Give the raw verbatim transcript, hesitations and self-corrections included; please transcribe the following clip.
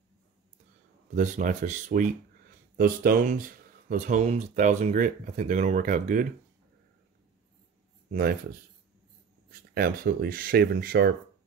But this knife is sweet. Those stones, those hones, a thousand grit, I think they're gonna work out good. Knife is absolutely shaven sharp.